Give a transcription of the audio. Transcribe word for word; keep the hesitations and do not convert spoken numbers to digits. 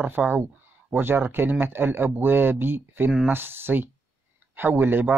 ترفع وجر كلمة الأبواب في النص. حول العبارة.